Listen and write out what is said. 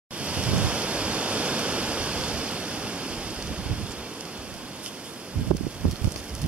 (no speech)